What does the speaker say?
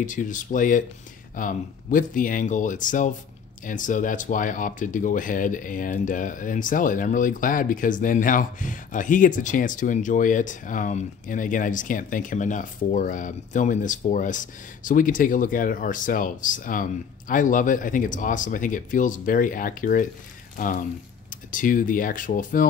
To display it with the angle itself. And so that's why I opted to go ahead and sell it. And I'm really glad because then now he gets a chance to enjoy it. And again, I just can't thank him enough for filming this for us so we can take a look at it ourselves. I love it. I think it's awesome. I think it feels very accurate to the actual film.